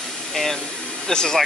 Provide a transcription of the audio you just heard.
And this is like